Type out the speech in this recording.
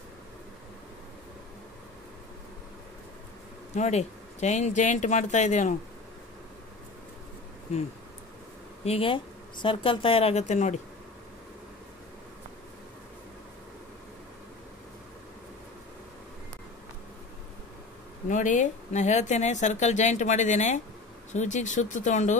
ನೋಡಿ, chain joint ಮಾಡ್ತಾ ಇದ್ದೇವೆ ನಾವು. ಹೀಗೆ ಸರ್ಕಲ್ ತಯಾರಾಗುತ್ತೆ ನೋಡಿ. ನೋಡಿ, ನಾನು ಹೇಳ್ತೇನೆ, ಸರ್ಕಲ್ ಜಾಯಿಂಟ್ ಮಾಡಿದ್ದೇನೆ. ಸೂಜಿಗೆ ಸುತ್ತು ತಗೊಂಡು.